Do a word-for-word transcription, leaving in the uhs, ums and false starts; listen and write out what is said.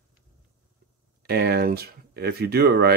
And if you do it right,